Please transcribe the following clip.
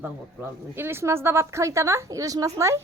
ইলিশ মাছ দা ভাত খাইতা না? ইলিশ মাছ নাই?